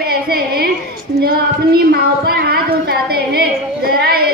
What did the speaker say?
ऐसे हैं जो अपनी माँ पर हाथ उठाते हैं। जरा।